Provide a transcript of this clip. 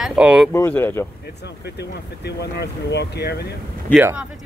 Oh, where was it at, Joe? It's on 5151 North Milwaukee Avenue. Yeah.